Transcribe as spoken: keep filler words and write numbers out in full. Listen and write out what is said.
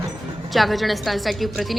जागर जनस्थानसाठी प्रतिनिधी.